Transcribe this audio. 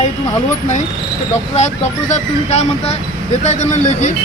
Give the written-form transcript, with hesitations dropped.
इथून हलवत नाही. ते डॉक्टर आहेत. डॉक्टर साहेब, तुम्ही काय म्हणताय? देताय त्यांना लेखी?